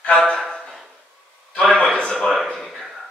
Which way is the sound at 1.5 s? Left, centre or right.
Left.